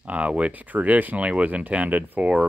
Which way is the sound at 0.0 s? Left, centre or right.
Right.